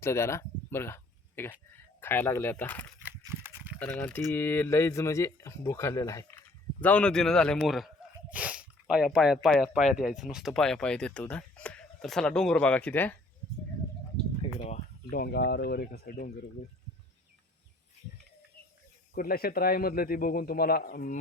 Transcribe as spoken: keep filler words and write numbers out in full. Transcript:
त्याला बरं का. ठीक आहे, खायला लागले आता, कारण का ती लईच म्हणजे भुखालेलं आहे. जाऊन देणं झालंय मोर. पाया पायात पायात पायात यायचं नुसतं, पाया पायात येतं होतं. तर चला, डोंगर बघा किती आहे इकडं. बघा डोंगर वर कसं आहे डोंगर वगैरे. कुठल्या क्षेत्र आहे मधलं ते बघून तुम्हाला.